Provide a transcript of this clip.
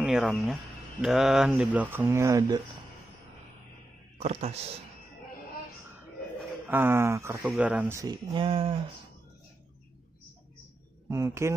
Ini RAM-nya, dan di belakangnya ada kertas. Kartu garansinya mungkin.